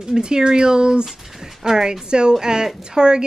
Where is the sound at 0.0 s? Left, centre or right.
Centre.